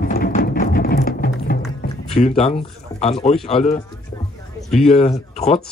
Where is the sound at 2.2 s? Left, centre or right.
Left.